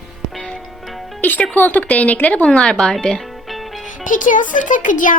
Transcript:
İşte koltuk değnekleri bunlar Barbie. Peki nasıl takacağım?